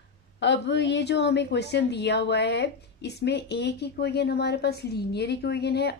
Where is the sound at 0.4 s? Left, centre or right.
Left.